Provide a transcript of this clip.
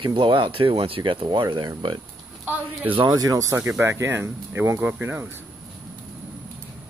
Can blow out too once you got the water there, but as long as you don't suck it back in, it won't go up your nose.